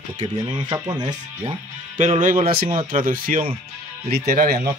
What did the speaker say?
Porque vienen en japonés, ¿ya? Pero luego le hacen una traducción literaria, ¿no?